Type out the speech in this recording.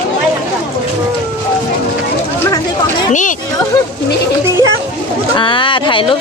นี่ ถ่ายรูป